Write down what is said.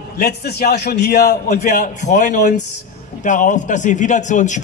Letztes Jahr schon hier und wir freuen uns darauf, dass Sie wieder zu uns